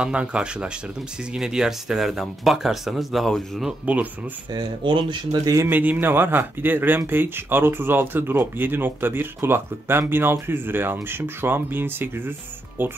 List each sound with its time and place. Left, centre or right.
0.0 s speech: centre
3.8 s speech: right
4.5 s speech: right
5.7 s speech: right